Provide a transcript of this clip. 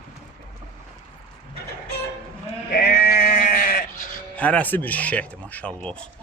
Hərəsi bir şişəkdir, maşallah olsun.